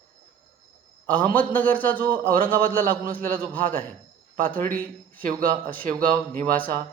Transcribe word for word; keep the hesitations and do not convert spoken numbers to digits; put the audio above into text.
अहमदनगरचा जो औरंगाबादला लागून असलेला जो भाग आहे, पाथर्डी, शेवगाव शेवगाव नेवासा.